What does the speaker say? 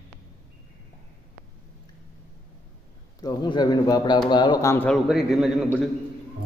તો શું છે વિનુભાઈ, આપણે હાલો કામ ચાલુ કરી ધીમે ધીમે બધું.